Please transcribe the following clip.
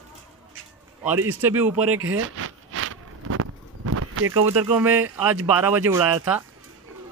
और इससे भी ऊपर एक है। ये कबूतर को मैं आज 12 बजे उड़ाया था।